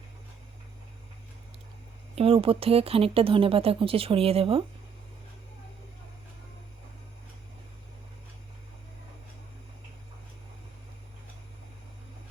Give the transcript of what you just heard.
এবার উপর থেকে খানিকটা ধনেপাতা কুচি ছড়িয়ে দেব।